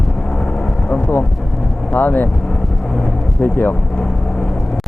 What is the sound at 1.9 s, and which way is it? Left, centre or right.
Speech, left.